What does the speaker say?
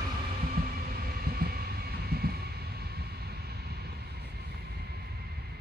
(no speech)